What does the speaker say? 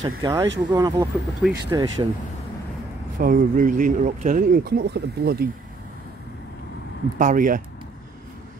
Said, guys, we'll go and have a look at the police station. Before we were rudely interrupted. I didn't even come and look at the bloody barrier.